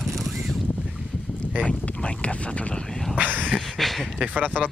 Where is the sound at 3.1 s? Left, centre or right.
Right.